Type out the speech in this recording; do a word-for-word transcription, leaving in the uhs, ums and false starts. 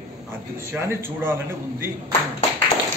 ఆ దృశ్యాన్ని చూడాలని ఉంది.